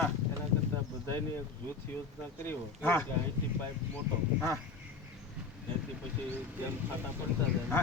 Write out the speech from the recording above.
એના કરતા બધાની એક જૂથ યોજના કરી હોય કે અહીંથી પાઇપ મોટો, ત્યાંથી પછી જેમ છાંટા પડતા જાય.